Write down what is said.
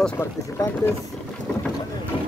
Los participantes.